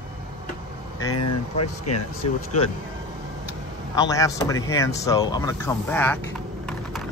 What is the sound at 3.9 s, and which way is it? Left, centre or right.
Speech, centre.